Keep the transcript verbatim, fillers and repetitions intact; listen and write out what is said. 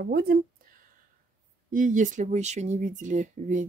Проводим. И если вы еще не видели